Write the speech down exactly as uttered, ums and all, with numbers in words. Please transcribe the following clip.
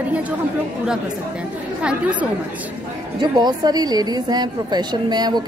हैं जो हम लोग पूरा कर सकते हैं। Thank you so much. जो बहुत सारी लेडीज़ हैं प्रोफेशन में, वो।